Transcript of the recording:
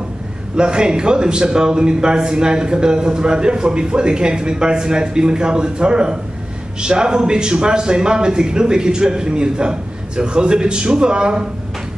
לכן, קודם שבאו למדבר סיני לקבל את התורה, therefore, before they came to מדבר סיני to be מקבל the Torah, שבו בתשובה שלמה ותיקנו וקידשו את פנימיותם. So חוזר בתשובה.